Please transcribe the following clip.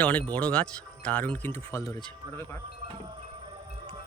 অনেক বড় গাছ, দারুণ কিন্তু ফল ধরেছে।